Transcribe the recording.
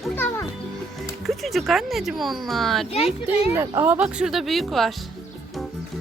Burada var. Küçücük anneciğim onlar. Büyük değiller. Aa bak şurada büyük var.